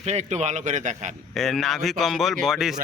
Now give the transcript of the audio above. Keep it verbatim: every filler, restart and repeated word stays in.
একটু ভালো করে দেখান। এর নাভি কম্বল, বডি।